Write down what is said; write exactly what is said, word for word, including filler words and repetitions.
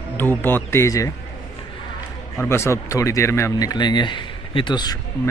धूप बहुत तेज़ है और बस अब थोड़ी देर में हम निकलेंगे। ये तो।